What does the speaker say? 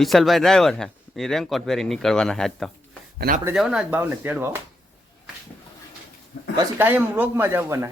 વિશાલભાઈ driver છે, એ raincoat પહેરી નીકળવાના છે આજ તો. અને આપણે જવાના આજ બાવને તેડવા હો. પછી કાયમ વ્લોગમાં જ આવવાના.